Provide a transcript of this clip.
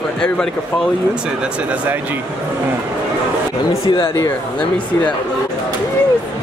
Everybody can follow you. That's it, that's it, that's the IG. Let me see that ear. Let me see that.